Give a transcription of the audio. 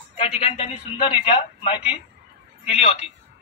त्या ठिकाणी त्यांनी सुंदररित्या माहिती दिली होती.